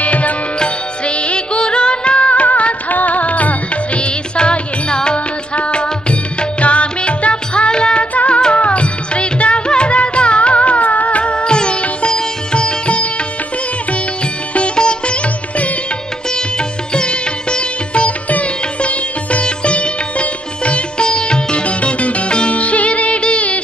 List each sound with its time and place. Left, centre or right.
0.0 s music: left
8.1 s music: left
14.5 s sitar: left
16.5 s sitar: left